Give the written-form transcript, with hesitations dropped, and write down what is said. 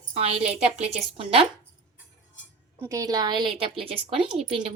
Oil అయితే apply చేసుకుందాం. ఇంకా ఇలా ఆయిల్ అయితే అప్లై చేసుకొని ఈ పిండి.